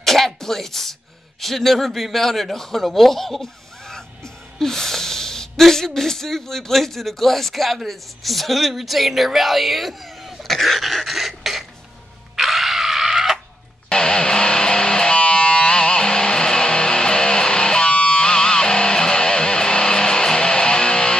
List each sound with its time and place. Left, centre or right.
0.0 s sneeze: centre
1.4 s a man's voice: centre
4.6 s speech: centre
12.4 s a sound: centre
13.8 s music: centre